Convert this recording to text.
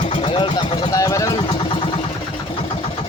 Idol, tapos na tayo, idol.